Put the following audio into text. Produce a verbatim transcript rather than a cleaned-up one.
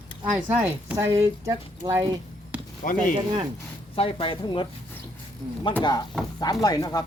ไอ้ใส่ใส่จักไร ตอนนี้ ใส่จักงาน ใส่ไปทั้งหมด มันก็สามไร่นะครับ